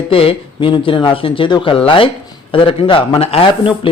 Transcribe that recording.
అయితే మీ నుంచి నేను ఆశించేది ఒక లైక్. అదే రకంగా మన యాప్ను ప్లే